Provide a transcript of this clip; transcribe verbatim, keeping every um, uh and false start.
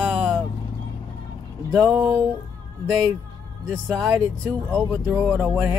Uh, though they decided to overthrow it or what